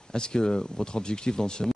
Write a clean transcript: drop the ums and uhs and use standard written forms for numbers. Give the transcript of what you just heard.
Est-ce que votre objectif dans ce